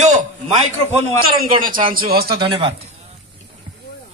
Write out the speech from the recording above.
यो microphone हस्तान्तरण गर्न चाहन्छु। हस्त, धन्यवाद।